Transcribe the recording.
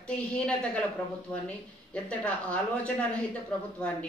శక్తిహీనత గల ప్రభుత్వాన్ని, ఎంతట ఆలోచన రహిత ప్రభుత్వాన్ని.